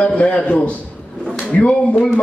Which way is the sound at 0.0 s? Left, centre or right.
Left.